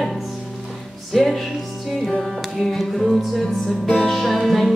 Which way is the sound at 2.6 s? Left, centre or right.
Centre.